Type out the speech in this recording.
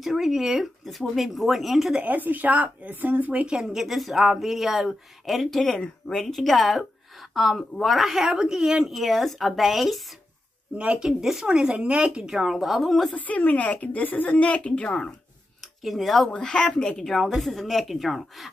To review. This will be going into the Etsy shop as soon as we can get this video edited and ready to go. What I have again is a base, naked. This one is a naked journal. The other one was a semi-naked. This is a naked journal. Excuse me, the other one was a half-naked journal. This is a naked journal.